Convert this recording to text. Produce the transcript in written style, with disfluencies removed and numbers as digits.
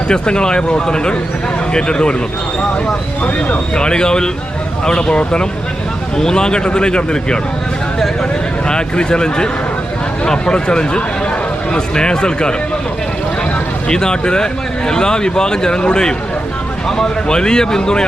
വ്യത്യസ്തങ്ങളായ പ്രവർത്തനങ്ങൾ ഏറ്റെടുത്ത് വരുന്നത്. കാളികാവിൽ അവരുടെ പ്രവർത്തനം മൂന്നാം ഘട്ടത്തിലേക്ക് കടന്നിരിക്കുകയാണ്. ആക്രി ചലഞ്ച്, പപ്പട ചലഞ്ച്, പിന്നെ സ്നേഹസൽക്കാരം. ഈ നാട്ടിലെ എല്ലാ വിഭാഗം ജനങ്ങളുടെയും വലിയ പിന്തുണയാണ്.